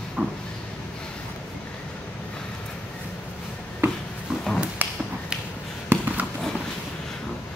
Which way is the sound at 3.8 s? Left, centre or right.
Right.